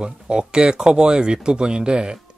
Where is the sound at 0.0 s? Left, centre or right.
Right.